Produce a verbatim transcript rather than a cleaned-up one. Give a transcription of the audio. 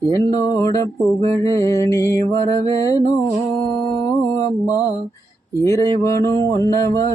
என்னோட புகழே நீ வரவேணும் அம்மா, இறைவனும் ஒன்ன.